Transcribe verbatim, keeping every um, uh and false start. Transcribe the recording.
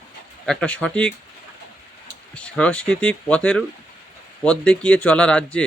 একটা সঠিক সাংস্কৃতিক পথের পথ দেখিয়ে চলা রাজ্যে।